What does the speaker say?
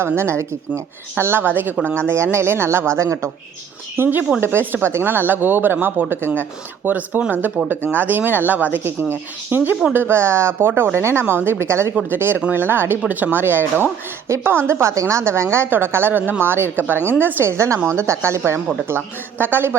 வந்து நறுக்கிக்குங்க. நல்லா வதக்கி கொடுங்க. அந்த எண்ணெயிலே நல்லா வதங்கட்டும். இஞ்சி பூண்டு பேஸ்ட்டு பார்த்திங்கன்னா நல்லா கோபுரமாக போட்டுக்குங்க. ஒரு ஸ்பூன் வந்து போட்டுக்குங்க. அதையுமே நல்லா வதக்கிக்குங்க. இஞ்சி பூண்டு போட்ட உடனே நம்ம வந்து இப்படி கிளறி கொடுத்துட்டே இருக்கணும். இல்லைன்னா அடி பிடிச்ச மாதிரி ஆகிடும். இப்போ வந்து பார்த்திங்கன்னா அந்த வெங்காயத்தோட கலர் வந்து மாறி இருக்க பாருங்கள். இந்த ஸ்டேஜில் நம்ம வந்து தக்காளி பழம் போட்டுக்கலாம். தக்காளி.